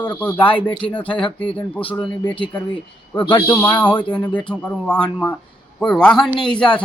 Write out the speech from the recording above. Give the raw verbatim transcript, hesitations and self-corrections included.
કોઈ ગાય બેઠી ન થઈ શકતી તો એને પૂંછડુંની બેઠી કરવી, કોઈ ગઢું માણસ હોય તો એને બેઠું કરવું વાહનમાં, કોઈ વાહનની ઈજા.